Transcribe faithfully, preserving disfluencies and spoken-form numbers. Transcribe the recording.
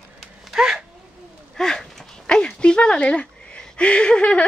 啊啊！哎呀，跌翻落嚟啦！